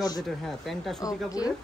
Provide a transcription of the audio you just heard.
জর্জেটের, হ্যাঁ, প্যান্টটা সুতি কাপড়ের।